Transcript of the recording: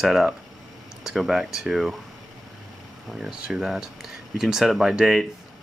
Set up. Let's go back to, I guess, to that. You can set it by date.